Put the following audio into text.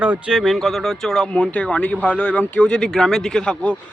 হচ্ছে মেন কথাটা হচ্ছে ওরা মন থেকে অনেকই ভালো। এবং কেউ যদি গ্রামের দিকে থাকো।